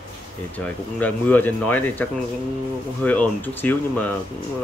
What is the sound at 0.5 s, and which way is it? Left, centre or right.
Speech, centre.